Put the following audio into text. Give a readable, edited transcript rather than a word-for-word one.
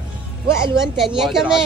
وألوان تانية كمان.